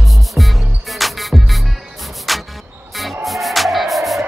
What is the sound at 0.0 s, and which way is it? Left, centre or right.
Music, centre.